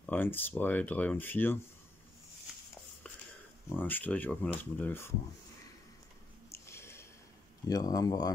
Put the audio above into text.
1, 2, 3 und 4. Mal stelle ich euch mal das Modell vor. Hier haben wir